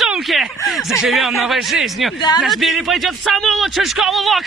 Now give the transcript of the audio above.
Сумки! Заживем новой жизнью. Да, Наш Билли пойдет в самую лучшую школу в